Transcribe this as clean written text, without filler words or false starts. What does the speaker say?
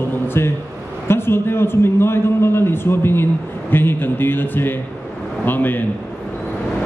Ang che. Kan sual te chu min ngai dam la Lal Isua hmingin heng hi kan dil a che. Amen.